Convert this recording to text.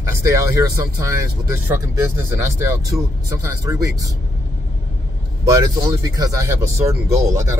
I stay out here sometimes with this trucking business, and I stay out 2, sometimes 3 weeks. But it's only because I have a certain goal. I got